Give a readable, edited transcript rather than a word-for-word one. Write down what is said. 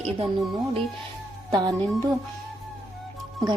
ಇದನ್ನು ನೋಡಿ ತಾನೆಂದು.